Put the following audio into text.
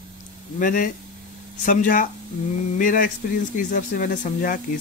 मैंने समझा, मेरा एक्सपीरियंस के हिसाब से मैंने समझा कि।